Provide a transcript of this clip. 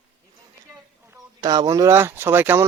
তা বন্ধুরা সবাই কেমন?